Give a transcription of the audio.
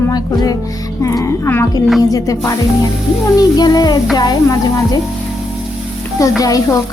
সময় করে আমাকে নিয়ে যেতে পারেনি আর কি। উনি গেলে যায় মাঝে মাঝে। তো যাই হোক।